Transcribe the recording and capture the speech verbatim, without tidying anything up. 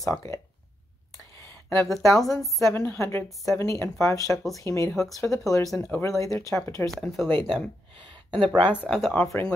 Socket. And of the thousand seven hundred seventy and five shekels he made hooks for the pillars, and overlaid their chapiters, and filleted them. And the brass of the offering was